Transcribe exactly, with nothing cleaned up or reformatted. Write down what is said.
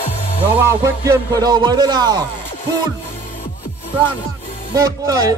Và vào Quách Kiên khởi đầu với đây là full planche, một đẩy.